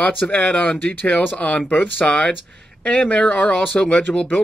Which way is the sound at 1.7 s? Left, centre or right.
Left.